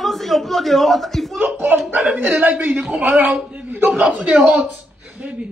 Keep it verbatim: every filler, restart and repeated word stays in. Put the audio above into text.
No say your blood dey hot. If you no come, that mean they like me, you dey come around. Your blood too dey hot. Baby.